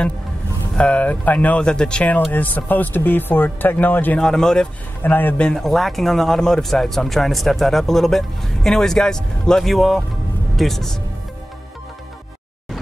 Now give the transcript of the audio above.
I know that the channel is supposed to be for technology and automotive, and I have been lacking on the automotive side, so I'm trying to step that up a little bit. Anyways, guys, love you all. Deuces.